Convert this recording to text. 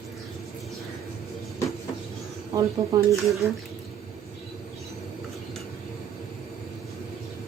অল্প পানি দেব।